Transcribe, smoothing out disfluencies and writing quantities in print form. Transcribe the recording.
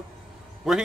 Working